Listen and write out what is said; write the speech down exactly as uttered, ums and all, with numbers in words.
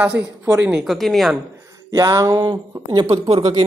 Kasih pur ini kekinian. Yang nyebut pur kekinian.